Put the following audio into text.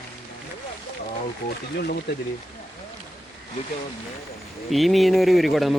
ഈ മീനൊരു ഉരുകോട.